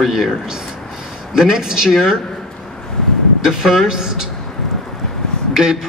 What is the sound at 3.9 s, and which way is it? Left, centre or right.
Speech, centre.